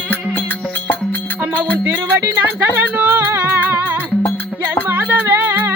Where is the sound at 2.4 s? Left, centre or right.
Right.